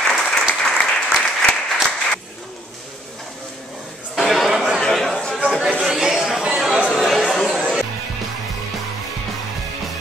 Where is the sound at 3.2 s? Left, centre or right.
Centre.